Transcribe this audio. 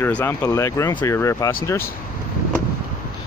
There is ample legroom for your rear passengers.